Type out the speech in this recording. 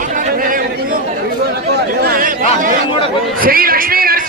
Shri Lakshmi.